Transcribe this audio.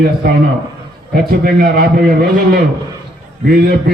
చేస్తా ఉన్నాం. ఖచ్చితంగా రాబోయే రోజుల్లో బీజేపీ.